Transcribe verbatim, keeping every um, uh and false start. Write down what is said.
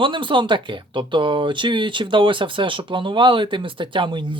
Одним словом таке. Тобто, чи, чи вдалося все, що планували тими статтями? Ні.